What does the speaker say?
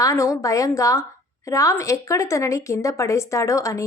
తాను భయంగా రామ్ ఎక్కడ తనని కింద పడేస్తాడో అని.